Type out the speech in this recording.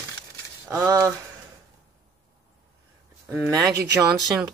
Magic Johnson.